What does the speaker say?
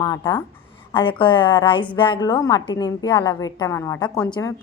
అది ఒక రైస్ బ్యాగ్లో మట్టి నింపి అలా పెట్టామన్నమాట. కొంచెమే.